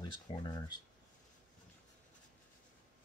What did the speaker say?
These corners.